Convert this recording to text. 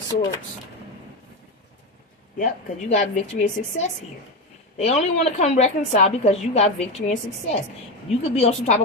Swords. Yep, because you got victory and success here. They only want to come reconcile because you got victory and success. You could be on some type of